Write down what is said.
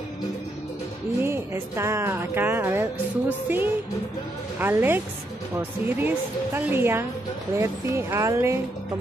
Y está acá, a ver, Susi, Alex, Osiris, Talía, Leti, Ale.